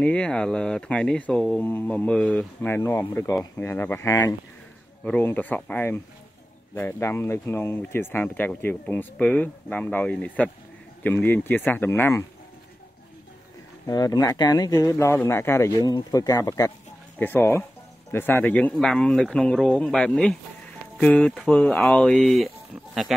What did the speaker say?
នេះឥឡូវថ្ងៃនេះសូមមកមើលណែនាំឬក៏គេហៅថាបង្ហាញរោងត្រសក់ផ្អែមដែលដាំនៅក្នុងវិទ្យាស្ថានបច្ចេកវិទ្យាកំពង់ស្ពឺដាំដោយនិស្សិតជំនាញវិទ្យាសាស្ត្រដំណាំ។ ដំណាក់កាលនេះគឺដល់ដំណាក់កាលដែលយើងធ្វើការបង្កាត់កេសរដោយសារតែយើងដាំនៅក្នុងរោងបែបនេះគឺធ្វើឲ្យអា